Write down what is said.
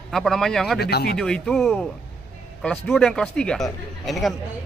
Apa namanya yang ada di video itu kelas 2 dan kelas 3. Ini kan.